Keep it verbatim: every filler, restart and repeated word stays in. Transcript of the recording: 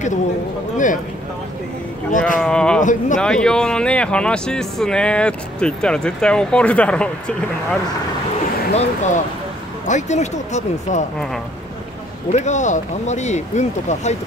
けどね。いやー、内容のね話っすねって言ったら絶対怒るだろうっていうのもあるし。なんか相手の人多分さ、うん、俺があんまり「うん」とか「はい」とか。